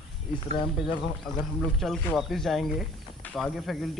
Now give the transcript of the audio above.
इस रैंप पे जब अगर हम लोग चल के वापस जाएंगे तो आगे फैकल्टी।